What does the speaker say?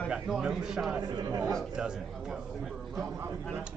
Got no shot if Malz doesn't go.